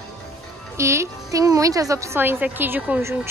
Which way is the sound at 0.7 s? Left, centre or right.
Centre.